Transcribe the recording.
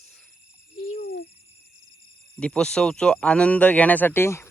दीपोत्सवचो आनंद घेण्यासाठी.